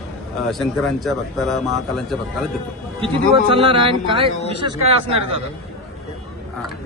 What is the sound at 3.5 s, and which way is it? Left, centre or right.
Speech, centre.